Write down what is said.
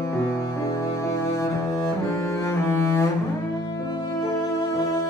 (no speech)